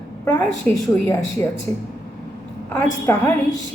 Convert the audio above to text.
প্রায় শেষ হইয়া আসিয়াছে। আজ তাহারই।